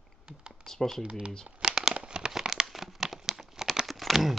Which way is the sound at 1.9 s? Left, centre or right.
Right.